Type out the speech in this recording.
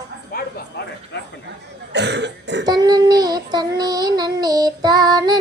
தன்னே தன்னே நன்னே தானே.